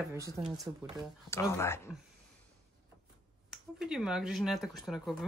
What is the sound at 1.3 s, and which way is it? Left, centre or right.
Speech, centre.